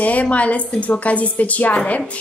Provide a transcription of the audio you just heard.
Mai ales pentru ocazii speciale.